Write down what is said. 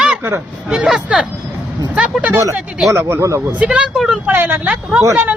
करा. बिनधास्त कर. जा कुठे जायचंय तिथे. बोला बोला बोला बोला. सिग्नल तोडून पळायला लागलात. रोखल्यानंतर.